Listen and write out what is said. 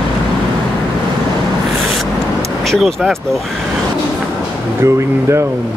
Sure goes fast though. Going down.